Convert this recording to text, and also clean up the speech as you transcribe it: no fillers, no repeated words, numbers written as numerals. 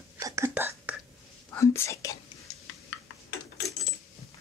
For good luck. One second.